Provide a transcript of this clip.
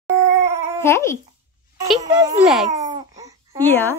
Hey, kick those legs. Yeah.